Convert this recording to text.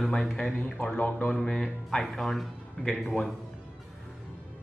Mic है नहीं और लॉकडाउन में I can't get one.